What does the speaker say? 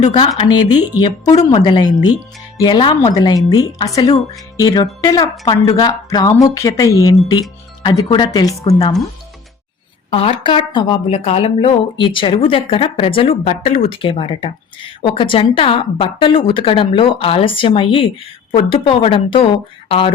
పండుగ అనేది ఎప్పుడు మొదలైంది, ఎలా మొదలైంది, అసలు ఈ రొట్టెల పండుగ ప్రాముఖ్యత ఏంటి, అది కూడా తెలుసుకుందాము. ఆర్కాట్ నవాబుల కాలంలో ఈ చెరువు దగ్గర ప్రజలు బట్టలు ఉతికేవారట. ఒక జంట బట్టలు ఉతకడంలో ఆలస్యమయ్యి పొద్దుపోవడంతో ఆ